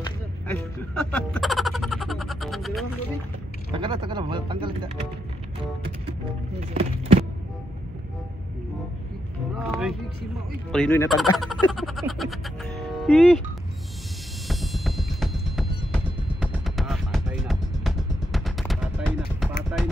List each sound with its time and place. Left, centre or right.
0.6 s a sound: centre
3.7 s speech: centre
6.7 s a sound: centre
9.6 s music: centre
10.7 s speech: centre
11.3 s music: centre
14.5 s music: centre